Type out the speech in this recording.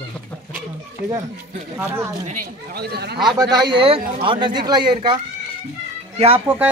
ठीक है ना। आप लोग आप बताइए और नजदीक लाइए इनका कि आपको।